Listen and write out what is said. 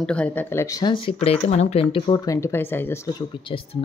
To Haritha collections. ఇప్పుడైతే మనం 24, 25 సైజెస్లో చూపించేస్తున్నాం.